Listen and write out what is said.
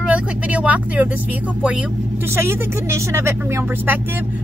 Really quick video walkthrough of this vehicle for you to show you the condition of it from your own perspective.